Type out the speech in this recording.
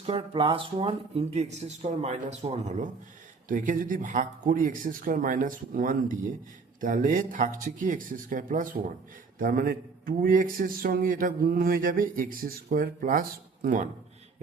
Square plus one into x square minus one হলো। তো একে যদি ভাগ করি x square minus one দিয়ে, তাহলে থাকছে কি? X square plus one. তার মানে টু এক্সের সঙ্গে এটা গুণ হয়ে যাবে x square plus one.